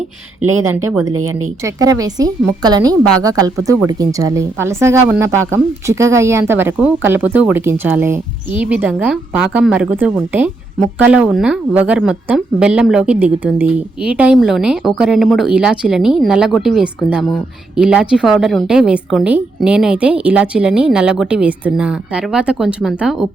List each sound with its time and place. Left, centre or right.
1.1 s speech: right
1.6 s a woman's voice: centre